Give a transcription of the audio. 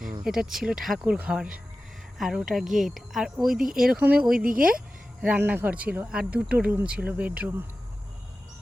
এটা ছিল ঠাকুর ঘর, আর ওটা গেট, আর ওই দিকে এরকমই ওই দিকে রান্নাঘর ছিল, আর দুটো রুম ছিল, বেডরুম।